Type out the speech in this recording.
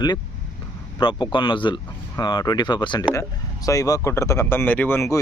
ಇಲ್ಲಿ ಪ್ರಾಪೋಕಾನಜೋಲ್ 25% ಇದೆ. ಸೊ ಇವಾಗ ಕೊಟ್ಟಿರ್ತಕ್ಕಂಥ ಮೆರಿವನ್ಗೂ.